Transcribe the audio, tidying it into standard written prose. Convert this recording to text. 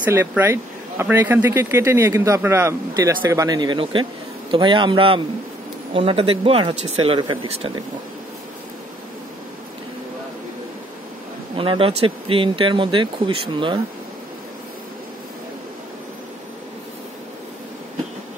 Left right, আপনারা এখান থেকে কেটে নিয়ে কিন্তু আপনারা টেলার্স থেকে বানিয়ে নেবেন। ওকে, তো ভাইয়া আমরা ওনাটা দেখবো আর হচ্ছে সেলোয়ারের ফ্যাব্রিক্সটা দেখবো। ওনাটা হচ্ছে প্রিন্টের মধ্যে খুবই সুন্দর।